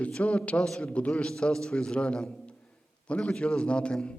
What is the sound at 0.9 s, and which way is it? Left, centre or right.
Speech, left.